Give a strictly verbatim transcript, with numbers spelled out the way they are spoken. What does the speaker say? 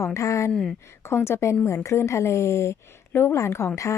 ของท่านคงจะเป็นเหมือนคลื่นทะเล ลูกหลานของท่าน